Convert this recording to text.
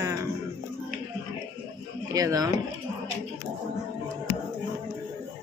Iya toh?